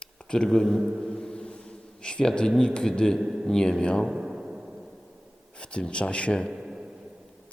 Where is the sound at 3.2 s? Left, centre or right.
Centre.